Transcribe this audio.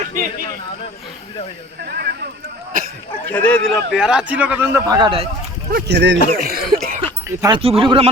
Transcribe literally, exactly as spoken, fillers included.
খেদে দিল, বেড়া ছিল কত সুন্দর ফাঁকাটায়, খেদে দিল। তুই ভিডিও করে।